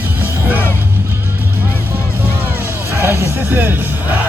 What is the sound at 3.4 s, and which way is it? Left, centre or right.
Speech, right.